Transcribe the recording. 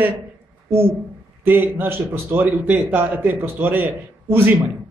U te naše prostorije, u te prostorije uzimaju.